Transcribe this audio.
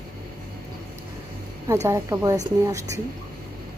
আজ আর একটা বয়েস নিয়ে আসছি।